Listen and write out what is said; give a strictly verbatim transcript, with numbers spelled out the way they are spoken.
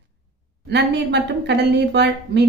நன்னீர் மற்றும் கடல் நீர் வாழ் மீன்.